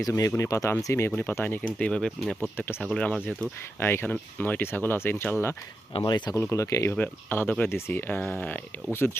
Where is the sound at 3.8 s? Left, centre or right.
Left.